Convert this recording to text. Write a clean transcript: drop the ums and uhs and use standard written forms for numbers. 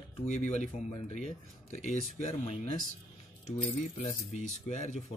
2ab वाली form बन रही है, तो a square minus 2ab plus b square जो।